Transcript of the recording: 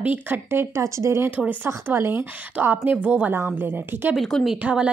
अभी खट्टे टच दे रहे हैं, थोड़े सख्त वाले हैं, तो आपने वो वाला आम लेना है, ठीक है। बिल्कुल मीठा वाला।